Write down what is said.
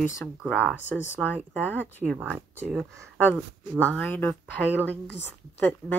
Some grasses like that. You might do a line of palings that